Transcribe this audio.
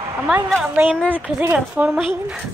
I might not land this because I got a phone in my hand.